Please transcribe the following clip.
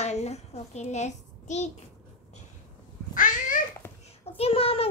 Okay, let's take. Okay, Mama.